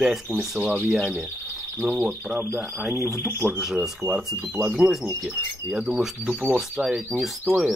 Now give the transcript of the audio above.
Китайскими соловьями. Ну вот, правда, они в дуплах же, скворцы дуплогнездники. Я думаю, что дупло ставить не стоит.